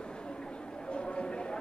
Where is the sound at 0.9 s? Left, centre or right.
Left.